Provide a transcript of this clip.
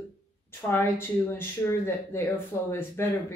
Try to ensure that the airflow is better.